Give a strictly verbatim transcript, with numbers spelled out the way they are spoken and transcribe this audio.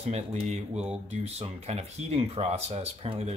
Ultimately, we'll do some kind of heating process. Apparently there's